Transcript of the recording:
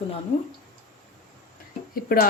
ఇప్పుడు.